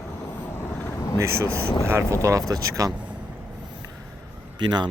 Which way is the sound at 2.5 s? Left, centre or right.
Right.